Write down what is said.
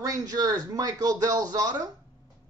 Rangers, Michael Del Zotto.